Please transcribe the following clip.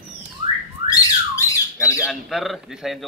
Karena diantar, jadi saya.